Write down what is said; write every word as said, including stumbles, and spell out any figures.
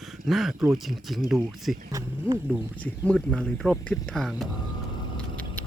น่ากลัวจริง ๆ ดูสิอืมดูสิ มืดมาเลยรอบทิศทาง